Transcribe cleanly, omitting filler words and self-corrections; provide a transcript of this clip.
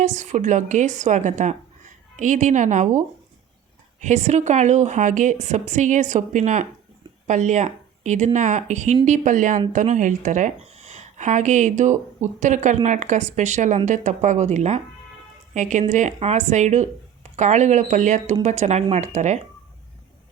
S food ಲಾಗ್ಗೆ ಸ್ವಾಗತ. ಈ ದಿನ ನಾವು ಹೆಸರು ಕಾಳು ಹಾಗೆ ಸಬ್ಸಿಗೆ ಸೊಪ್ಪಿನ ಪಲ್ಯ, ಇದನ್ನು ಹಿಂಡಿ ಪಲ್ಯ ಅಂತಲೂ ಹೇಳ್ತಾರೆ. ಹಾಗೆ ಇದು ಉತ್ತರ ಕರ್ನಾಟಕ ಸ್ಪೆಷಲ್ ಅಂದರೆ ತಪ್ಪಾಗೋದಿಲ್ಲ. ಯಾಕೆಂದರೆ ಆ ಸೈಡು ಕಾಳುಗಳ ಪಲ್ಯ ತುಂಬ ಚೆನ್ನಾಗಿ ಮಾಡ್ತಾರೆ.